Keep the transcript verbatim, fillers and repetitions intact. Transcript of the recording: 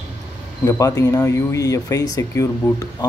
இங்கே பார்த்தீங்கன்னா UEFI secure boot.